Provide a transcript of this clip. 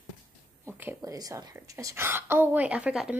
Okay, what is on her dresser? Oh, wait, I forgot to